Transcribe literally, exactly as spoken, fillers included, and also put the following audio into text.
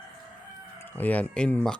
Ayan, N MAX.